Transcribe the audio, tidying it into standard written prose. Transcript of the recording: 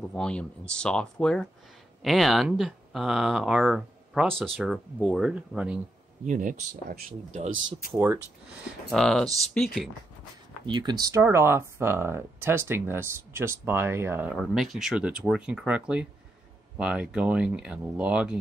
The volume in software, and our processor board running Unix actually does support speaking. You can start off testing this just by, or making sure that it's working correctly by going and logging.